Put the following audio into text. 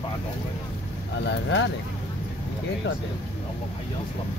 بعد عمرك. الله غالي. كيف الله محيي أصلك.